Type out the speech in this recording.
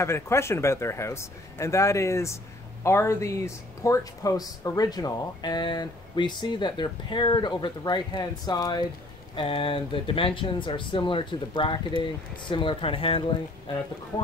Have a question about their house, and that is, are these porch posts original? And we see that they're paired over at the right-hand side, and the dimensions are similar to the bracketing, similar kind of handling, and at the corner.